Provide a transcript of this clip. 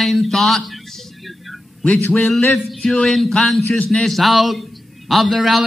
Thoughts, which will lift you in consciousness out of the